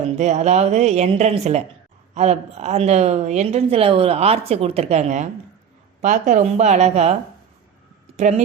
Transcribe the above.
வந்து அதாவது என்ட்ரன்ஸில் அந்த என்ட்ரன்ஸில் ஒரு ஆர்ச்சு கொடுத்துருக்காங்க. பார்க்க ரொம்ப அழகாக.